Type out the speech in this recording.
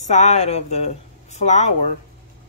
Side of the flower.